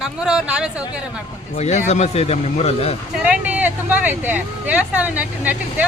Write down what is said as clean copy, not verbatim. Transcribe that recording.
ನಮ್ಮೂರವ್ರು ನಾವೇ ಸೌಕರ್ಯ ಮಾಡ್ಕೊಂತೀವಿ. ಇವಾಗ ಏನು ಸಮಸ್ಯೆ ಇದೆ ನಿಮ್ಮೂರಲ್ಲಿ? ಚರಂಡಿ ತುಂಬಾ ಐತೆ. ದೇವಸ್ಥಾನ ನೆಟ್ಟಿಗೆ.